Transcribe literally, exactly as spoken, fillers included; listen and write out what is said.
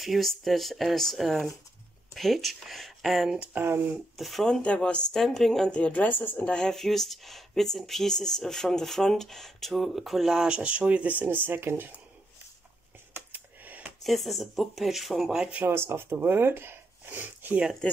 Used it as a page, and um, the front there was stamping and the addresses, and I have used bits and pieces from the front to collage. I'll show you this in a second. This is a book page from White Flowers of the World. Here, this.